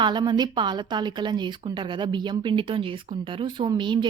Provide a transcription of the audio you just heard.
చాలామంది పాల తాలికలను చేసుకుంటారు కదా, బియ్యం పిండితో చేసుకుంటారు. సో మేము